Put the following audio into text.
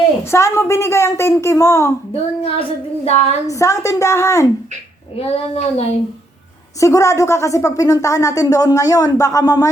Saan mo binigay ang 10K mo? Doon nga sa tindahan. Saan tindahan? Yan ang nanay. Sigurado ka kasi pag pinuntahan natin doon ngayon, baka mamaya.